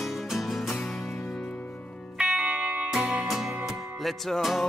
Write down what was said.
Little.